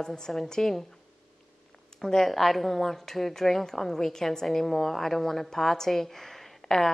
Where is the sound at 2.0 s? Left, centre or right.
Centre.